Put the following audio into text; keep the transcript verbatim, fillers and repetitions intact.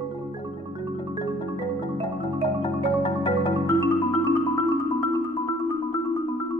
(no speech)